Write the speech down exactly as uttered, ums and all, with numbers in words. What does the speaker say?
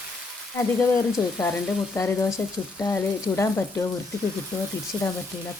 അധിക പേരും ചോദിക്കാറുണ്ട്, മുത്താറി ദോശ ചുട്ടാൽ ചുടാൻ പറ്റുമോ, വൃത്തിക്ക് കിട്ടുമോ, തിരിച്ചിടാൻ പറ്റില്ല.